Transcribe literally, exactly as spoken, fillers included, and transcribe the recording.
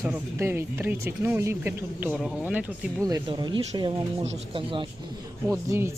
сорок дев'ять, тридцять. Ну, олівки тут дорого. Вони тут і були дорогі, що я вам можу сказати. От, дивіться.